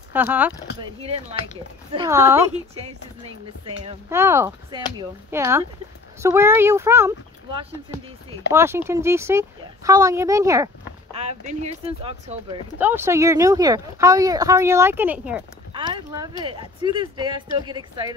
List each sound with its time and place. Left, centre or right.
0.1 s speech: centre
2.0 s speech: centre
3.6 s speech: centre